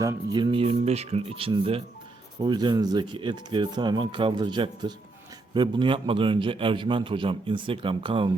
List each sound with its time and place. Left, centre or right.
0.0 s a man's voice: centre